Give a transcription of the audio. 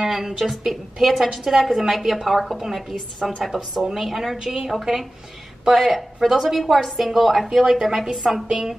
And just pay attention to that because it might be a power couple, might be some type of soulmate energy, okay? But for those of you who are single, I feel like there might be something.